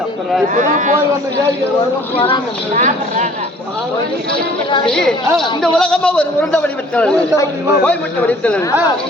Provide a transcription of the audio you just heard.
இப்பதான் போய் வந்த கேள்வி. இந்த உலகமா ஒரு உருண்டை வடிவத்தில், கோயம்புத்தூர் வடிவத்தில்.